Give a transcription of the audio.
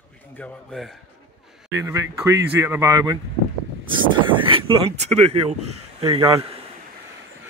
We can go up there. Being a bit queasy at the moment. Along to the hill. There you go.